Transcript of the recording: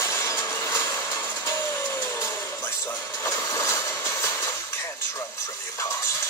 My son, you can't run from your past.